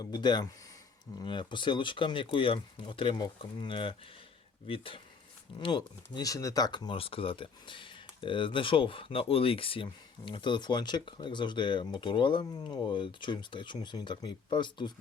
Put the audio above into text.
Буде посилочка, яку я отримав від, ну, ще не так можна сказати. Знайшов на OLX телефончик, як завжди, Motorola. Ну, чомусь він так мені попався. Тут.